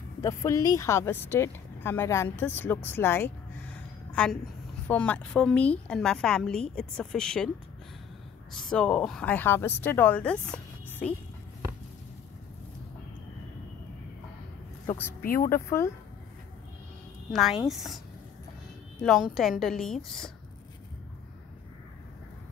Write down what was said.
The fully harvested amaranthus looks like, and for me and my family it's sufficient. So I harvested all this. See, looks beautiful, nice long tender leaves.